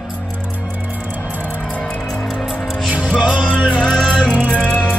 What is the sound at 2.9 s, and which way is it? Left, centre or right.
Music, centre.